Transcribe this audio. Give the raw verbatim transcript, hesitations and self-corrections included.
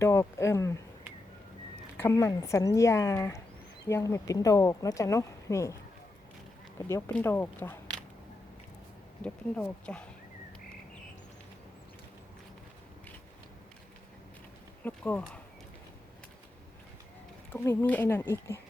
ดอกเอิ่ม คำมั่นสัญญา ยังไม่เป็นดอกนะจ๊ะเนาะนี่ ก็เดี๋ยวเป็นดอกจ้ะ เดี๋ยวเป็นดอกจ้ะ แล้วก็ ก็ไม่มีไอ้นั่นอีกนี่